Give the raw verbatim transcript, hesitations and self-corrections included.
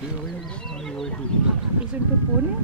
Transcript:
Is un pepone?